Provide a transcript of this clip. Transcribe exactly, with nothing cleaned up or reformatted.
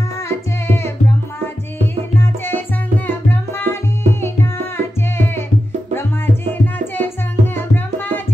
नाचे, ब्रह्मा जी नाचे संग ब्रह्मानी नाचे, ब्रह्मा जी नाचे संग ब्रह्मा।